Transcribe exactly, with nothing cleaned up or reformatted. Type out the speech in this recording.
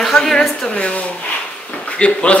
하기로 했었잖아요. 그게 보라색.